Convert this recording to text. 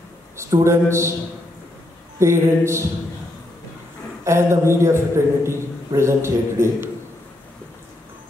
Students, parents, and the media fraternity present here today.